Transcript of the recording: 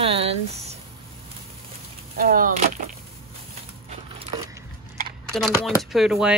That I'm going to put away.